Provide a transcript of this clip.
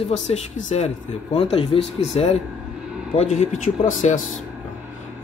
Vocês quiserem, entendeu? Quantas vezes quiserem, pode repetir o processo.